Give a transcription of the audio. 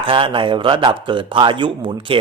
ฮะในระดับเกิดพายุหมุนเข